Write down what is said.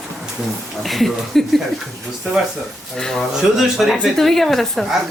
বুঝতে পারছো? শুধু শরীফ। তুমি কেমন আছো?